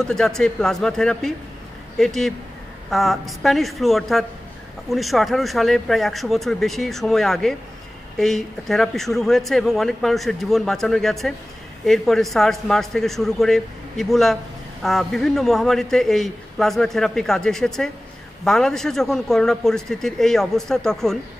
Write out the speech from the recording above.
হতে যাচ্ছে plasma therapy. এটি স্প্যানিশ ফ্লু অর্থাৎ 1918 সালে প্রায় 100 বছর বেশি সময় আগে এই থেরাপি শুরু হয়েছে এবং অনেক মানুষের জীবন বাঁচানো গেছে। এরপরে সার্স, মার্স থেকে শুরু করে ইবোলা, বিভিন্ন মহামারীতে এই প্লাজমা থেরাপি কাজে এসেছে। বাংলাদেশে যখন করোনা পরিস্থিতির এই অবস্থা, তখন।